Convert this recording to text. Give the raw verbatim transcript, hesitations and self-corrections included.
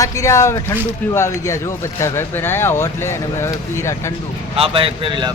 આ કિર્યા હવે ઠંડુ પીવા આવી ગયા. જો બધા ભાઈ બહેન આયા હોટલે અને અમે હવે પીરા ઠંડુ. હા ભાઈ, એક ફેરવી.